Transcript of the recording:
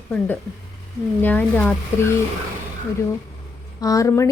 ഉണ്ട്. ഞാൻ രാത്രി ഒരു 6 മണി.